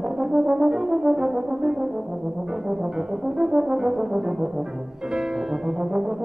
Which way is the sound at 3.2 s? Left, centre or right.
Centre.